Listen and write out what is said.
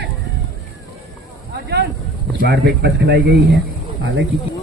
इस बार बैक पास खिलाई गई है, हालांकि।